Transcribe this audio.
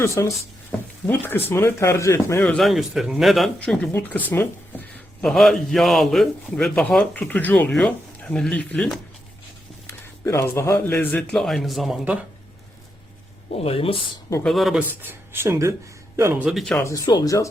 Istiyorsanız but kısmını tercih etmeye özen gösterin. Neden? Çünkü but kısmı daha yağlı ve daha tutucu oluyor. Yani lifli. Biraz daha lezzetli aynı zamanda. Olayımız bu kadar basit. Şimdi yanımıza bir kase su alacağız.